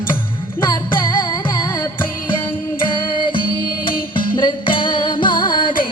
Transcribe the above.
നർത്തന പ്രിയങ്കരി നൃത്തമാ.